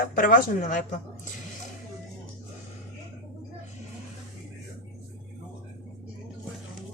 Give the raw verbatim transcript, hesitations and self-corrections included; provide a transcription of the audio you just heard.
Переважно не липла.